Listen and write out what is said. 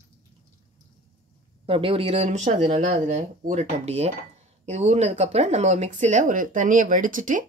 அப்படியே ஒரு 20 நிமிஷம் அது நல்லா அதில் ஊறட்டும். அப்படியே இது ஊறினதுக்கப்புறம் நம்ம மிக்சியில் ஒரு தண்ணியை வடிச்சிட்டு.